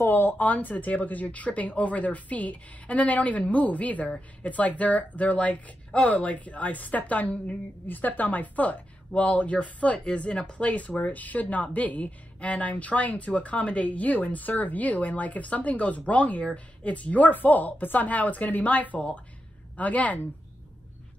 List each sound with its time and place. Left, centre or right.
0.0 s a woman's voice: left